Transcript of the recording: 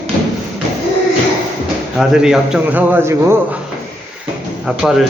아들이 앞장서가지고 아빠를.